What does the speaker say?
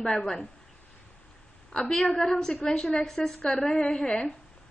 By one. अभी अगर हम सिक्वेंशियल एक्सेस कर रहे हैं।